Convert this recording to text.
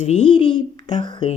Звірі й птахи.